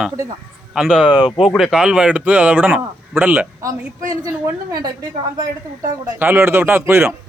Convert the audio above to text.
அப்படிதான். அந்த போகக்கூடிய கால்வாய் எடுத்து அதை விடணும், விடல. ஆமா, இப்போ என்ன செய்யணும், ஒண்ணும் வேண்டாம், இப்படியே கால்வாய் எடுத்து விட்டா கூட கால்வாய் எடுத்து விட்டா அது போயிடும்.